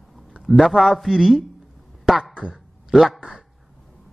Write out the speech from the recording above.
Dafa firi tàkk, lakk.